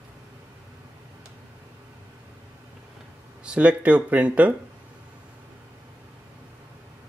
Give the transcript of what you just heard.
Select your printer.